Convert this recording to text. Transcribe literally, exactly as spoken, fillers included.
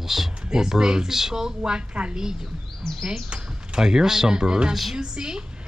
Or This place is birds. called Guacalillo. Okay. And, I hear some uh, And as birds. you see,